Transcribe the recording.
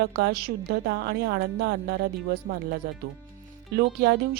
प्रकाश, शुद्धता आणि आनंद आणणारा दिवस मानला जातो. लोक या दिवशी.